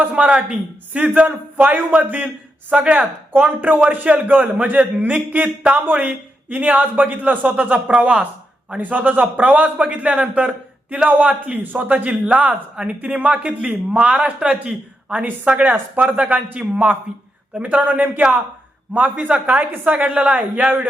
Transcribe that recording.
Marathi season 5 मधील सगळ्यात controversial girl म्हणजे निक्की तांबोळी हिने आज बघितलं स्वतःचा प्रवास आणि स्वतःचा प्रवास बघितल्यानंतर तिला वाटली स्वतःची लाज आणि तिने मागितली महाराष्ट्राची आणि सगळ्या स्पर्धकांची माफी. तर मित्रांनो, नेमकी हा माफीचा काय किस्सा घडलेला आहे या व्हिडिओ.